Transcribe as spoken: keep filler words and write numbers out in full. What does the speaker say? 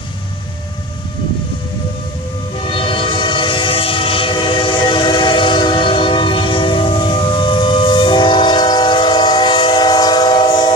(no speech)